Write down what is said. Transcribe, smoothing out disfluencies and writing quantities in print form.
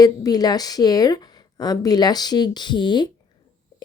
বিলাসের বিলাসী ঘি।